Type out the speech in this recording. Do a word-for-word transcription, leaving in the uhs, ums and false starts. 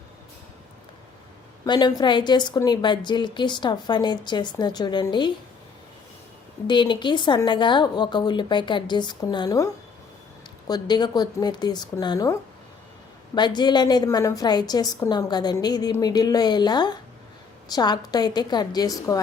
మనం ఫ్రై చేసుకున్న ఈ బజ్జీలకి స్టఫ్ అనేది చేస్తున్నా చూడండి. దీనికి సన్నగా ఒక ఉల్లిపాయ కట్ చేసుకున్నాను, కొద్దిగా కొత్తిమీర తీసుకున్నాను. బజ్జీలు అనేది మనం ఫ్రై చేసుకున్నాం కదండి, ఇది మిడిల్లో ఇలా చాక్తో అయితే కట్ చేసుకోవాలి.